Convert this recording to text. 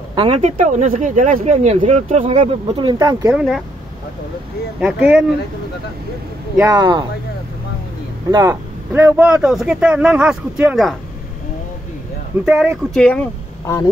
Nganti tu ne segi jalai sepiak nyin, segi terus ngagai Batu Lintang kin meh nya. Yakin? Ya. Enda. Flyover tu segi te nang khas Kuching ja. Enti ari Kuching,